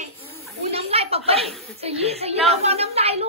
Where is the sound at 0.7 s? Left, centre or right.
Centre.